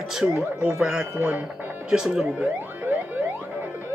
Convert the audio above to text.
2 over Act 1 just a little bit.